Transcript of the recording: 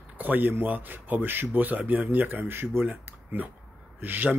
Croyez-moi, oh ben je suis beau, ça va bien venir quand même, je suis beau là. Non, jamais.